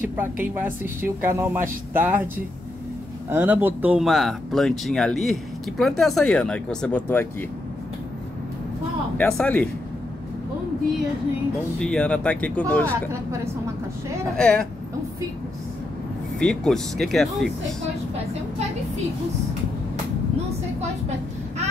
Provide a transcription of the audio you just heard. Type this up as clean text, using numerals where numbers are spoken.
Para quem vai assistir o canal mais tarde, a Ana botou uma plantinha ali. Que planta é essa aí, Ana, que você botou aqui? Qual? Essa ali. Bom dia, gente. Bom dia, Ana tá aqui conosco. Qual é aquela que parece uma macaxeira? É. É um ficus. Ficus? O que que é ficus? Não sei qual espécie. É um pé de ficus. Não sei qual espécie.